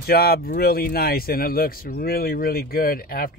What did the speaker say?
Job really nice, and it looks really, really good after.